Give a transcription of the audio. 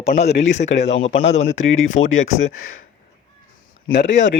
பண்ணாத ரிலீஸே கிடையாது. அவங்க பண்ணாத வந்து 3D, 4DX நிறையா.